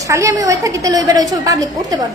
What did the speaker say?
শালি আমি হয়ে থাকি তাহলে ওইবার ওই ছবি পাবলিক করতে পারবো।